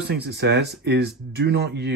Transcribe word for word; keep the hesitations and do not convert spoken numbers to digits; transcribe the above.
First things it says is do not use.